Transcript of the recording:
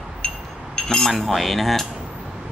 น้ำมันหอยนะฮะ